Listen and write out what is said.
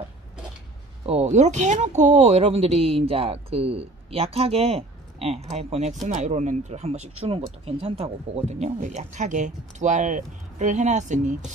요렇게 해놓고 여러분들이 이제 그 약하게 하이포넥스나 이런 애들 한 번씩 주는 것도 괜찮다고 보거든요. 약하게 두 알을 해놨으니.